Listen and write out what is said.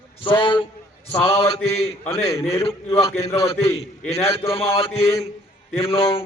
સૌ શાળા વતી અને નહેરુ યુવા કેન્દ્ર વતી એનાયત કરવામાં આવતી તેમનો.